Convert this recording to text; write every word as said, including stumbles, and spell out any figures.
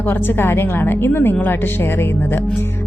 കുറച്ച് കാര്യങ്ങളാണ് ഇന്ന് നിങ്ങളുമായിട്ട് ഷെയർ ചെയ്യുന്നത്.